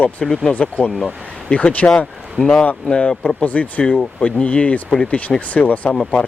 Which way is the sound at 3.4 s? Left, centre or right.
Left.